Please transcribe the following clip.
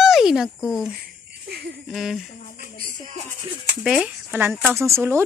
Ay, naku. Be, palantaw sang sulod.